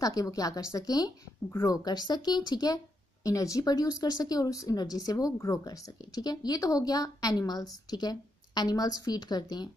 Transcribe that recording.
ताकि वो क्या कर सकें, ग्रो कर सकें, ठीक है, एनर्जी प्रोड्यूस कर सके और उस एनर्जी से वो ग्रो कर सके, ठीक है। ये तो हो गया एनिमल्स, ठीक है, एनिमल्स फीड करते हैं।